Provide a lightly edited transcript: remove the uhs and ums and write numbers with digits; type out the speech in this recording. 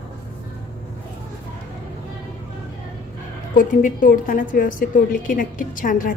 कोथिंबीर तोडतानाच व्यवस्थित तोडली की नक्कीच छान राहते.